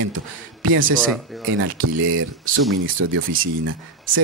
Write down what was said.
Piénsese en alquiler, suministros de oficina,